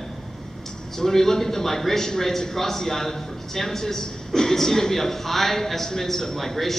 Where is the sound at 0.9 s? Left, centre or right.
Centre.